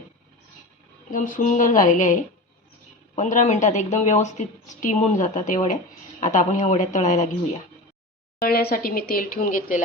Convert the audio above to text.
एकदम सुंदर झालेले आहे. 15 मिनिटात एकदम व्यवस्थित स्टीम होऊन जातात ते वड्या. आता आपण ह्या वड्या तळायला घेऊया. तळण्यासाठी मी तेल ठेवून घेतलेलं.